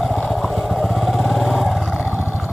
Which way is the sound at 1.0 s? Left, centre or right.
Centre.